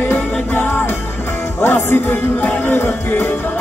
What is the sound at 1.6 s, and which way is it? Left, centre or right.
Music, left.